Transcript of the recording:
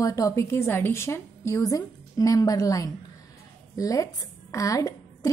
Our topic is addition using number line. Let's add.